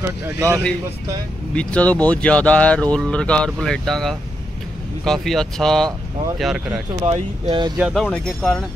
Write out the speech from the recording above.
काफी बचता है। बीचा तो बहुत ज़्यादा है रोलर का और प्लेटा का, काफ़ी अच्छा तैयार करा है। चौड़ाई ज़्यादा होने के कारण।